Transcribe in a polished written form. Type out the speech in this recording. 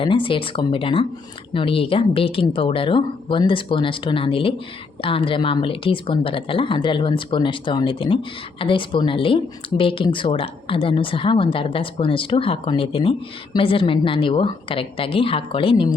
ಸೇರಿಸ್ಕೊಂಬಿಡೋಣ. ನೋಡಿ, ಈಗ baking powder 1 ಸ್ಪೂನಷ್ಟು ನಾನಿಲ್ಲಿ, ಅಂದರೆ ಮಾಮೂಲಿ ಟೀ ಸ್ಪೂನ್ ಬರುತ್ತಲ್ಲ, ಅದರಲ್ಲಿ 1 ಸ್ಪೂನಷ್ಟು ತೊಗೊಂಡಿದ್ದೀನಿ. ಅದೇ ಸ್ಪೂನಲ್ಲಿ ಬೇಕಿಂಗ್ ಸೋಡಾ ಅದನ್ನು ಸಹ ಒಂದು ಅರ್ಧ ಸ್ಪೂನಷ್ಟು ಹಾಕ್ಕೊಂಡಿದ್ದೀನಿ. ಮೆಜರ್ಮೆಂಟ್ನ ನೀವು ಕರೆಕ್ಟಾಗಿ ಹಾಕ್ಕೊಳ್ಳಿ. ನಿಮ್ಮ.